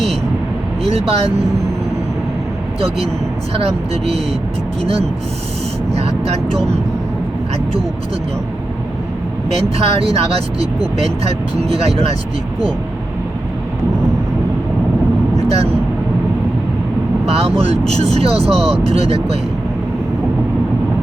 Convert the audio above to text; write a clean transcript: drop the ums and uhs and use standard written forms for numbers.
일반적인 사람들이 듣기는 약간 좀 안 좋거든요. 멘탈이 나갈 수도 있고 멘탈 붕괴가 일어날 수도 있고, 일단 마음을 추스려서 들어야 될 거예요.